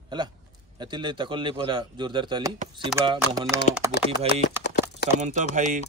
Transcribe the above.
ହେଲା। ହେଥିର୍ ଲାଗି ତାକର୍ ଲାଗି ପହଲା ଜୋରଦାର ତାଲି। ଶିବା, ମୋହନ, ବୁକି ଭାଇ, ସାମନ୍ତ ଭାଇ।